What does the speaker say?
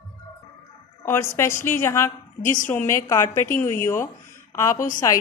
और स्पेशली जहाँ जिस रूम में कारपेटिंग हुई हो आप उस साइड।